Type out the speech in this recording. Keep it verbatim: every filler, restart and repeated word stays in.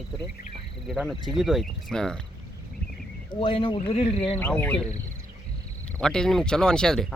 ಐತ್ರಿ, ಗಿಡನೂ ಚಿಗಿದು ಐತ್ರಿ. ಹಾಂ. ಹೂವು ಏನೋ ಉದುರಿಲ್ರಿ ಏನು. ನಾವು ಹೋದ್ರಿ. ಒಟ್ಟು ಇದು ನಿಮ್ಗೆ ಚಲೋ ಅನ್ಸ್ಯದ ರೀ.